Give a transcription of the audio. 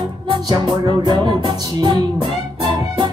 像我柔柔的情。